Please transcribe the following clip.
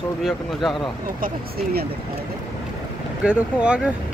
सोबिया का नज़ारा। ऊपर सीढ़ियाँ दिखाई दे। आगे देखो आगे।